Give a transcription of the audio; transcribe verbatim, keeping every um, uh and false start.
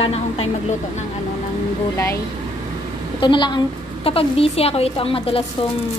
Na akong time magluto ng ano, ng gulay. Ito na lang ang, kapag busy ako, ito ang madalas kong